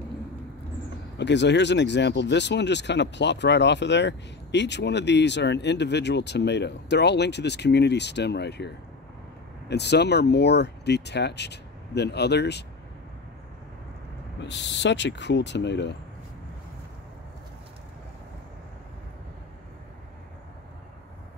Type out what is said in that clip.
Okay, so here's an example. This one just kind of plopped right off of there. Each one of these are an individual tomato. They're all linked to this community stem right here. And some are more detached than others. But such a cool tomato.